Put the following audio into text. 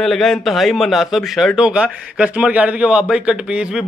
लगा इंतहाई मुनासिब शर्टों का। कस्टमर कह रहे थे कि वहाब भाई कट पीस भी।